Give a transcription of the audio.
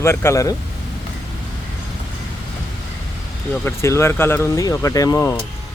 Silver colour, ఇది ఒకటి silver colour ఉంది, ఒకటేమో.